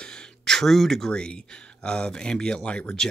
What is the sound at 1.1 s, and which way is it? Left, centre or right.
Speech, centre.